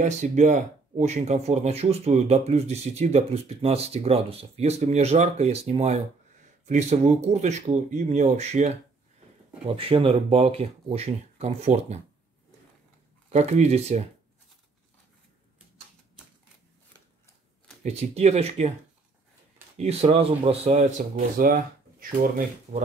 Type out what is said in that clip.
Я себя очень комфортно чувствую до плюс 10, до плюс 15 градусов. Если мне жарко, я снимаю флисовую курточку, и мне вообще на рыбалке очень комфортно. Как видите, этикеточки, и сразу бросается в глаза черный воротник.